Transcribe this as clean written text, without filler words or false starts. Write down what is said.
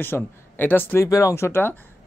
এটা স্লিপের অংশটা।